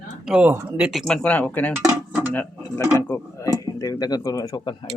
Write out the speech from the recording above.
Oh, hindi, tikman ko na. Okay na yun. Lagyan ko, ay, hindi, lagyan ko ng asukal. Ayun.